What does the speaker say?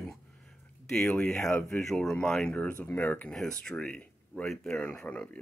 Daily have visual reminders of American history right there in front of you.